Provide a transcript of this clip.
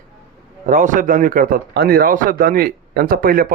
रावसाहेब दानवे करतात आणि रावसाहेब दानवे यांचा पहिल्या.